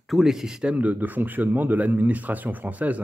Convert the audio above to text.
Tous les systèmes de fonctionnement de l'administration française.